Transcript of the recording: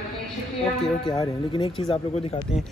Okay okay आ रहे हैं, लेकिन एक चीज़ आप लोगों को दिखाते हैं।